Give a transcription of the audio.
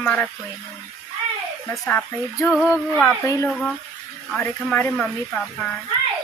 हमारा कोई नहीं, बस आप ही जो हो वो आप ही लोग हो और एक हमारे मम्मी पापा हैं।